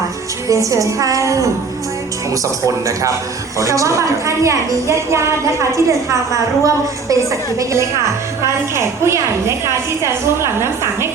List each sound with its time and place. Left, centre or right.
0.4 s a woman's voice: right